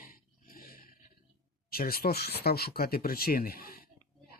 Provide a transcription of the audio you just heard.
Через то став шукати причини.